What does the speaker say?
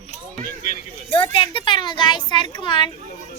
இதோ தெரிந்து பாருங்க காய்ஸ், சறுக்குமான்.